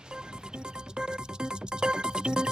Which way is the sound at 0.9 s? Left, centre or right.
Right.